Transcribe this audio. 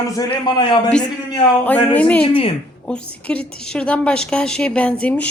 Söyleyin bana ya, ben ne bileyim ya. Ay Ben resimci Mehmet. miyim? O Scary Teacher'dan başka her şeye benzemiş.